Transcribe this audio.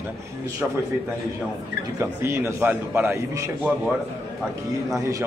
Né? Isso já foi feito na região de Campinas, Vale do Paraíba, e chegou agora aqui na região.